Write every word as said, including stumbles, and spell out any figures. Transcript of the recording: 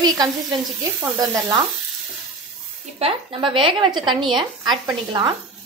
கன்சிஸ்டன்சிக்கு கொண்டு வந்துடலாம். இப்போ நம்ம வேக வச்ச தண்ணியை ஆட் பண்ணிக்கலாம்.